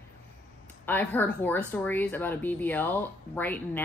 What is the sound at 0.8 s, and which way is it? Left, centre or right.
Speech, centre.